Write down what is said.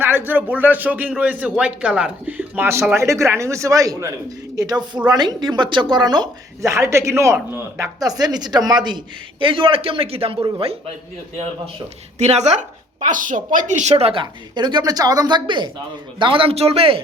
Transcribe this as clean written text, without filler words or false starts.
আরেক জোড়া boulder shocking রয়েছে হোয়াইট কালার, মাশাআল্লাহ। এটা কি রানিং হয়েছে ভাই? এটাও ফুল রানিং, ডিম বাচ্চা করানো। যে হাড়িটা কি নর ডাক্তারছে, নিচেটা মাদি। এই জোড়া কেমনে কি দাম পড়বে ভাই? 3500। 3500, 3500 টাকা। এটা কি আপনার চাওয়া দাম থাকবে? দামাদাম চলবে?